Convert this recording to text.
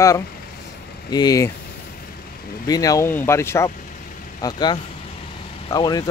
Y vine a un body shop acá. Está bonito.